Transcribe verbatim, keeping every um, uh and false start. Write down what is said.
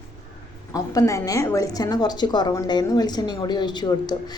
ഒപ്പം തന്നെ വെളിച്ചെണ്ണ കുറച്ച് കുറവുണ്ടായിരുന്നു, വെളിച്ചെണ്ണയും കൂടി ഒഴിച്ചു കൊടുത്തു.